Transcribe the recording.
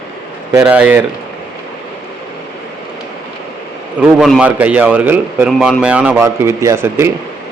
பேராயர் ரூபன் மார்க் ஐயா அவர்கள் பெரும்பான்மையான வாக்கு வித்தியாசத்தில்.